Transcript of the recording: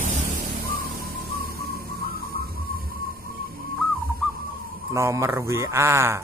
Nomor WA.